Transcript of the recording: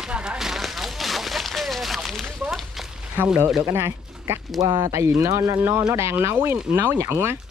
Không được, được anh hai. Cắt qua tại vì nó đang nấu nhộng á.